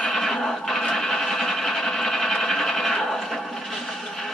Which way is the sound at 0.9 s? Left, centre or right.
Centre.